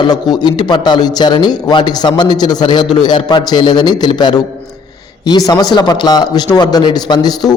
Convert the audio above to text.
ఇంటి పట్టాలు ఇచ్చారని, వాటికి సంబంధించిన సరిహద్దులు ఏర్పాటు చేయలేదని తెలిపారు. ఈ సమస్యల పట్ల విష్ణువర్ధన్ రెడ్డి స్పందిస్తూ.